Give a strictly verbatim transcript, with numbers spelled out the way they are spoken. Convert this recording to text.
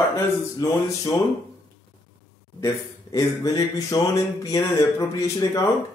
Partner's loan is shown. Def, is, will it be shown in P and L appropriation account?